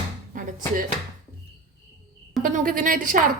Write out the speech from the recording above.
അടച്ച്. അപ്പം നമുക്ക് ഇതിനായിട്ട്.